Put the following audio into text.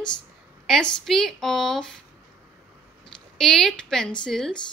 SP of 8 pencils.